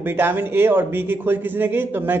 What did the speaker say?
Vitamin A और B की खोज किसने की? तो मैं।